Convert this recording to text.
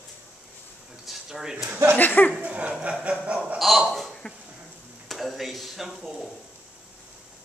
It started off as a simple.